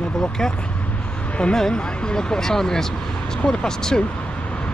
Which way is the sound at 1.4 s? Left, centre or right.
Centre.